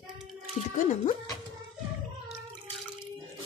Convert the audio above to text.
ಇದಕ್ಕೂ ನಮ್ಮ.